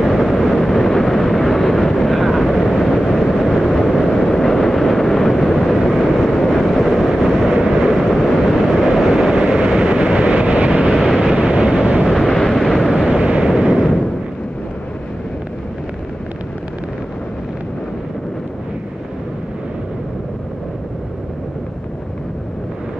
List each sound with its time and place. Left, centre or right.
0.0 s vehicle: centre
8.0 s vehicle: centre
8.5 s vehicle: centre
9.3 s vehicle: right
10.8 s vehicle: centre
11.3 s vehicle: centre
12.1 s vehicle: centre
13.1 s vehicle: right
13.5 s artillery fire: centre